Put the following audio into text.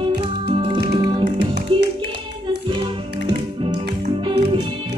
Long. You give us milk and